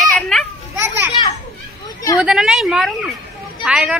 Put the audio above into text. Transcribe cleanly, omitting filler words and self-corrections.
करना, कूदना नहीं, मारूंगी। हाय।